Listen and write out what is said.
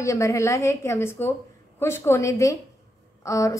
ये मरहला है कि हम इसको खुश्क होने दें और।